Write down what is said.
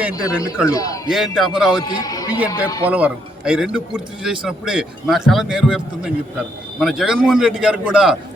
అంటే రెండు కళ్ళు, ఏ అంటే అమరావతి, పి అంటే పోలవరం. అవి రెండు పూర్తి చేసినప్పుడే నా కళ నెరవేరుతుందని చెప్పారు. మన జగన్మోహన్ రెడ్డి గారు కూడా.